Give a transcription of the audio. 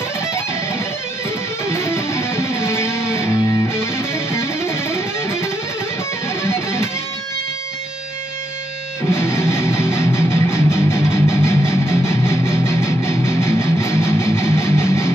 (no speech)